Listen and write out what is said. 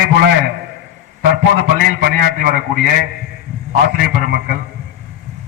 போல தற்போது பள்ளியில் பணியாற்றி வரக்கூடிய ஆசிரியர் பெருமக்கள்.